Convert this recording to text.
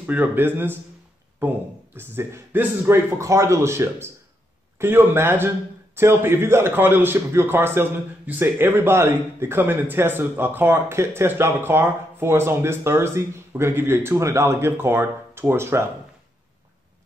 For your business, boom, this is it. This is great for car dealerships. Can you imagine? Tell people, if you got a car dealership, if you're a car salesman, you say everybody that come in and test a car, test drive a car for us on this Thursday, we're going to give you a $200 gift card towards travel.